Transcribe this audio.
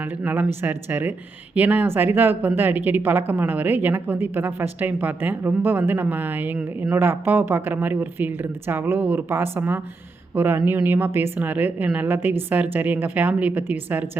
நலம் விசாரித்தார். ஏன்னா சரிதாவுக்கு வந்து அடிக்கடி பழக்கமானவர். எனக்கு வந்து இப்போ தான் ஃபஸ்ட் டைம் பார்த்தேன். ரொம்ப வந்து நம்ம என்னோடய அப்பாவை பார்க்குற மாதிரி ஒரு ஃபீல் இருந்துச்சு. அவ்வளோ ஒரு பாசமாக ஒரு அந்யோன்யமாக பேசினார். எல்லாத்தையும் விசாரித்தார். எங்கள் ஃபேமிலியை பற்றி விசாரித்தார்.